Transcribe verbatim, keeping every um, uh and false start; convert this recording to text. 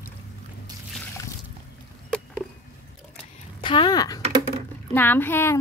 ถ้า น้ำแห้ง